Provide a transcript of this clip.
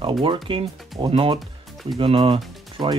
are working or not. We're gonna try